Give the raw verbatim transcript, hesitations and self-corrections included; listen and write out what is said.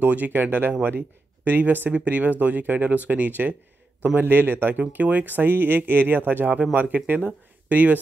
Doji candle है हमारी, previous से भी previous doji candle उसके नीचे, तो मैं ले लेता, क्योंकि वो एक सही एक एरिया था जहाँ पे मार्केट ने ना प्रीवियस।